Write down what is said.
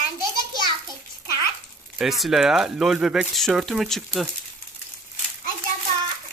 Bende de kıyafet çıkar. Esila'ya LOL bebek tişörtü mü çıktı? Acaba?